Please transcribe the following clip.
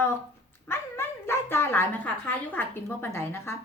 มันรายจ่ายหลายไหมคะ ค่าอยู่ค่ากินบ่ปานใดนะคะ